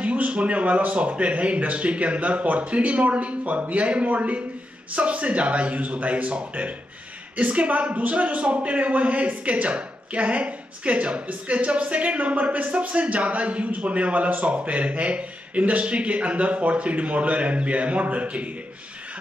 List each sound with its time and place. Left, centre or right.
0.0 s speech: right